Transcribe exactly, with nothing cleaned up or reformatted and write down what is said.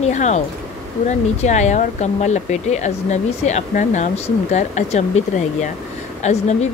यहाँ आओ। पूरन नीचे आया और कंबल लपेटे अजनबी से अपना नाम सुनकर अचंभित रह गया। अजनबी।